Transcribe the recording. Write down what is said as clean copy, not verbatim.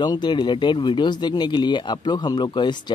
से related videos देखने के लिए आप लोग हम लोग का इस।